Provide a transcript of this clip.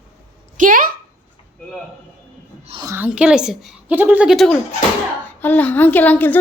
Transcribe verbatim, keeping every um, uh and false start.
কে? Uncle আইছে। গেটে খুলো তো, গেটে খুলো। আল্লাহ, আঙ্কেল, আঙ্কেল।